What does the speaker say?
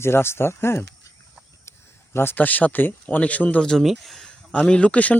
যে রাস্তা, হ্যাঁ, রাস্তার সাথে অনেক সুন্দর জমি। আমি লোকেশন।